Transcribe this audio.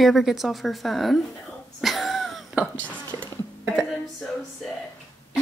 She ever gets off her phone. No. No, I'm just kidding. Guys, I'm so sick.